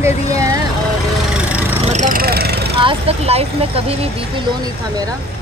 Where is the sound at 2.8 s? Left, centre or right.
Centre.